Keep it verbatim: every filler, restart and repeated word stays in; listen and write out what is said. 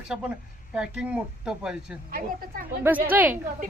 पण पॅकिंग मोठं पाहिजे. बसतोय.